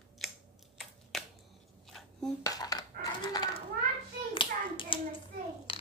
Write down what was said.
I'm not watching something.